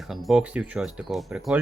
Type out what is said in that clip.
Анбоксів, чогось такого прикольного.